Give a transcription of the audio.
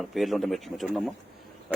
పేర్లు ఉంటే మెట్లు చూడమ్మా.